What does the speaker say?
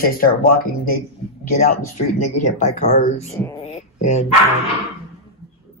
They start walking, they get out in the street and they get hit by cars. And